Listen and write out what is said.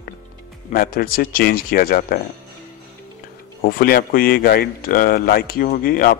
Method से change किया जाता है। होपफुली आपको ये गाइड लाइक की होगी। आप।